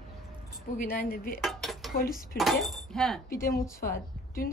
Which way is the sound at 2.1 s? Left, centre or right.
Centre.